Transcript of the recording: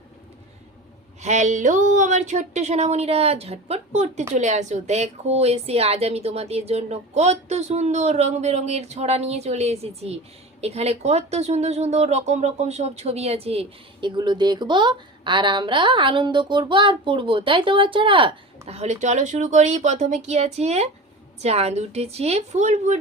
Hello আমার ছোট্ট সোনামণিরা, ঝটপট পড়তে চলে আসো। দেখো এসে আজ আমি তোমাদের জন্য কত সুন্দর রং বেরঙের ছড়া নিয়ে চলে এসেছি। এখানে কত সুন্দর সুন্দর রকম রকম সব ছবি আছে, এগুলো দেখবো আর আমরা আনন্দ করব আর পড়বো, তাই তো বাচ্চারা? তাহলে চলো শুরু করি। প্রথমে কি আছে? চাঁদ উঠেছে, ফুল।